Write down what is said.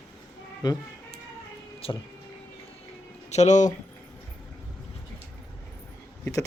हं? चलो चलो. इथं.